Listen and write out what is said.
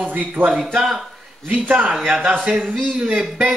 Conflittualità, l'Italia da servile